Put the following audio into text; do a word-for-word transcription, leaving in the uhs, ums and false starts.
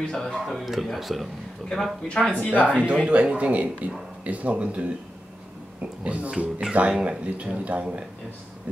I told you already ah. Turn upside down. Okay lah, we try and see lah. If we don't do anything, it, it it's not going to. It's, One, two, three. it's dying, right? Literally dying, right? Yes.